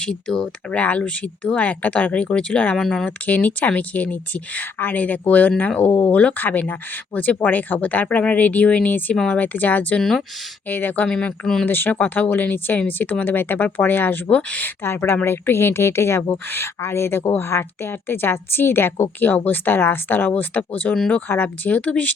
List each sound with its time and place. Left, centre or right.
0.0 s speech: centre
3.2 s a woman's voice: left
9.1 s speech: centre
9.4 s a woman's voice: left
10.0 s speech: centre
10.7 s a woman's voice: left
11.1 s speech: centre
11.6 s a woman's voice: left
14.8 s a woman's voice: left; by 22.1 s centre